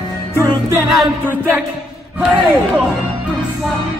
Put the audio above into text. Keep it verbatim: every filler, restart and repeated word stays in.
Through thin and through thick. Hey! Through sloppy.